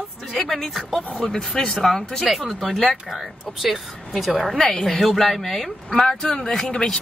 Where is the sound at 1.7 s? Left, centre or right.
Centre.